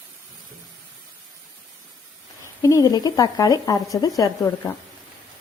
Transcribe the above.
ഇനി ഇതിലേക്ക് തക്കാളി അരച്ചത് ചേർത്ത് കൊടുക്കാം.